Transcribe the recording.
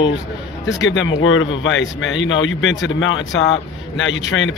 Just give them a word of advice, man. You know, you've been to the mountaintop. Now you're training.